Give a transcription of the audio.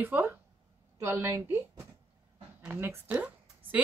4 1290. And next same.